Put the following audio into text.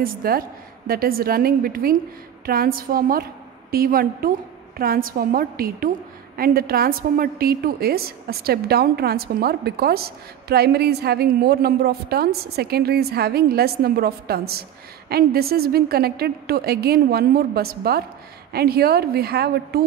Is there that is running between transformer T1 to transformer T2, and the transformer T2 is a step down transformer because primary is having more number of turns, secondary is having less number of turns, and this has been connected to again one more bus bar, and here we have a two